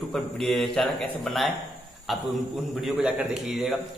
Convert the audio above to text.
पर चैनल कैसे बनाएं, आप उन वीडियो को जाकर देख लीजिएगा।